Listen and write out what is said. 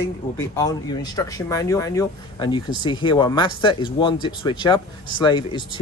It will be on your instruction manual, and you can see here our master is one dip switch up, slave is